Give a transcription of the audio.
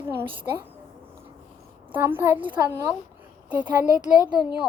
İşte. Damperli kamyon tekerleklere dönüyor.